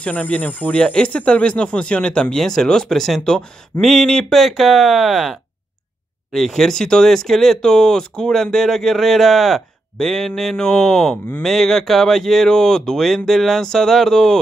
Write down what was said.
Funcionan bien en furia. Este tal vez no funcione tan bien, se los presento. ¡Mini P.E.K.K.A! Ejército de esqueletos, curandera guerrera, veneno, mega caballero, duende lanzadardos.